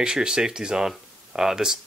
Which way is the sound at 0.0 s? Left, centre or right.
Centre.